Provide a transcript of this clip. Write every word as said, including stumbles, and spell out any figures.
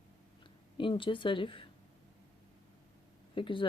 İnce, zarif ve güzel.